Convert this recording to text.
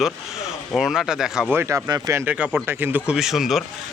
ওড়নাটা দেখাবো। এটা আপনার প্যান্টের কাপড়টা কিন্তু খুবই সুন্দর।